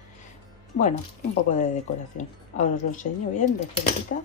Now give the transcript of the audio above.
Bueno, un poco de decoración. Ahora os lo enseño bien de cerquita.